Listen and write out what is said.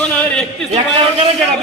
2031 रुपये.